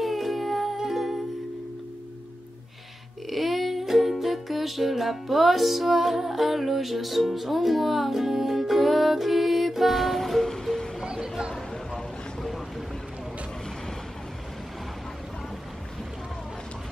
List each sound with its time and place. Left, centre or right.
0.0 s music: centre
3.3 s music: centre
11.1 s a sound: centre